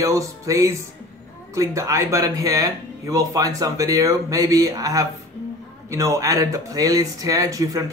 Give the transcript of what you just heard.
Please click the I button here. You will find some video. Maybe I have, added the playlist here, GFriend.